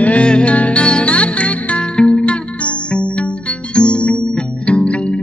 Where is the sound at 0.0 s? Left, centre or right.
Left.